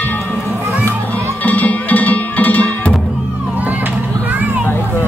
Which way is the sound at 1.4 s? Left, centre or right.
Left.